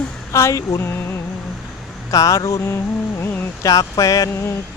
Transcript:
ไออุ่น การุณ จากแฟน